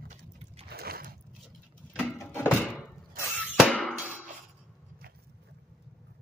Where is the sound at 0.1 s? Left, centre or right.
Right.